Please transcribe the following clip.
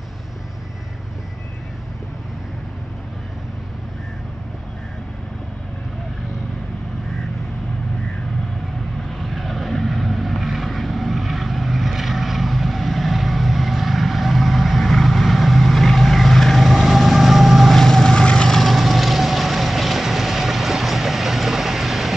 (no speech)